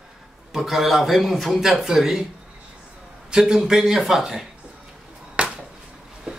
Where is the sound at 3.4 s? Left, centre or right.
Centre.